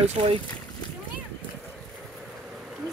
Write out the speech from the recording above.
Come here.